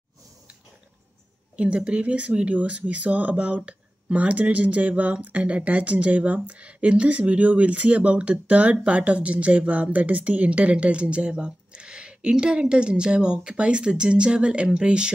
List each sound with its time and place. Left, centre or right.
1.6 s speech: right